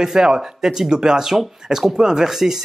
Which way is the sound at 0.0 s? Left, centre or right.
Centre.